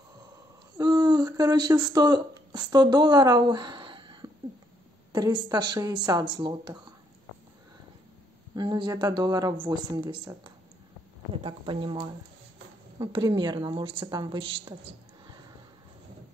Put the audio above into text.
Короче, 100 долларов 360 злотых. Ну, где-то долларов 80, я так понимаю. Ну, примерно, можете там высчитать.